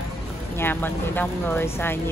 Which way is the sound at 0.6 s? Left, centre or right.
Centre.